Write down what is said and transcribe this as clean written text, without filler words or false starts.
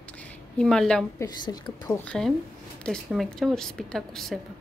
Հիմա լամպերս էլ կփոխեմ, տեսնում եք, չէ, որ սպիտակ ու սև է։